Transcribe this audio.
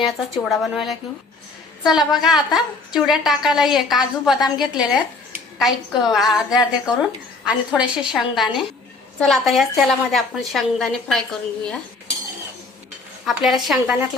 याचा चिवडा बनवायला घेऊ. चला बघा, आता चिवड्या टाकायला हे काजू बदाम घेतलेले आहेत, काही अर्धे अर्धे करून आणि थोडेसे शेंगदाणे. चला, आता याच तेलामध्ये आपण शेंगदाणे फ्राय करून घेऊया. आपल्याला शेंगदाण्यातला.